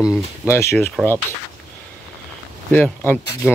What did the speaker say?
From last year's crops. Yeah, I'm gonna